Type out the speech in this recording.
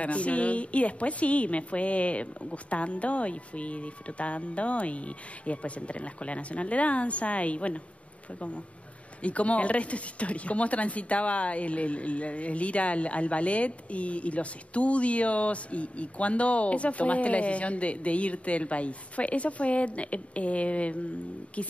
Sí, y después sí, me fue gustando y fui disfrutando y después entré en la Escuela Nacional de Danza y bueno, fue como... ¿Y cómo, el resto es historia. ¿Cómo transitaba el ir al ballet y los estudios? ¿Y cuándo tomaste la decisión de irte del país? Eso fue.